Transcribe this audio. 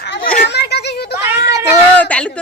আমার কাছে শুধু। ও, তাহলে।